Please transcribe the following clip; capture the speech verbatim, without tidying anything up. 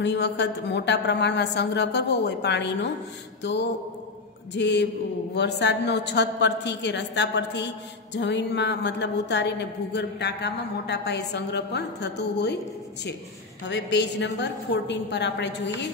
ઘણી વખત મોટા પ્રમાણમાં સંગ્રહ કરવો હોય પાણીનો, તો જે વરસાદનો છત પરથી કે રસ્તા પરથી જમીનમાં મતલબ ઉતારીને ભૂગર્ભ ટાંકામાં મોટા પાયે સંગ્રહ પણ થતો હોય છે. હવે page number fourteen પર આપણે જોઈએ.